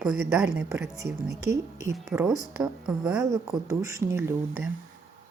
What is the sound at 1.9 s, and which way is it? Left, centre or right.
Speech, centre.